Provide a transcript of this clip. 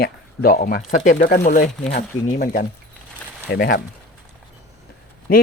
ดอกออกมา step เดียวกันหมดเลยนี่ครับกิ่งนี้เหมือนกัน เห็นไหมครับ